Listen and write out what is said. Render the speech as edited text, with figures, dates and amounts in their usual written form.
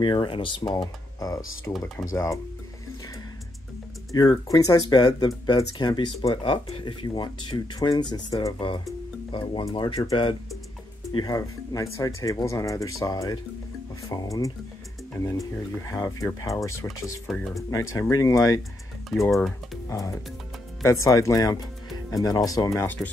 Mirror and a small stool that comes out. Your queen size bed, the beds can be split up if you want two twins instead of one larger bed. You have nightside tables on either side, a phone, and then here you have your power switches for your nighttime reading light, your bedside lamp, and then also a master.